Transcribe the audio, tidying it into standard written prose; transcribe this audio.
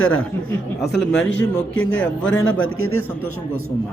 అసలు మనిషి ముఖ్యంగా ఎవరైనా బతికేదే సంతోషం కోసం.